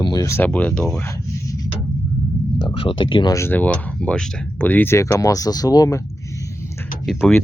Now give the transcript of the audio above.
Думаю, все буде добре. Так що такі у нас жнива, бачите. Подивіться, яка маса соломи. Відповідно.